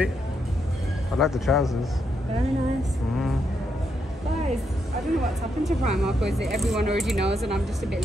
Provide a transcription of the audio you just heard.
I like the trousers. Very nice. Guys, I don't know what's happened to Primark, or is it everyone already knows and I'm just a bit